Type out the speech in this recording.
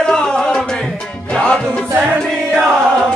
آوے، یاد حسینی آوے۔